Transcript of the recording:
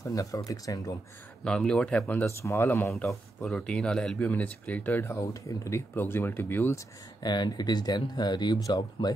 Nephrotic syndrome. Normally what happens, a small amount of protein or albumin is filtered out into the proximal tubules and it is then reabsorbed by